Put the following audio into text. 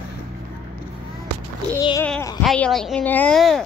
Yeah, how you like me now?